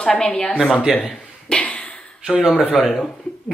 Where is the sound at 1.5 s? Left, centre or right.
Left.